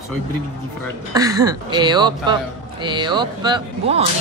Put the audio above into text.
Sono i brividi di freddo. E op, e op. Buoni.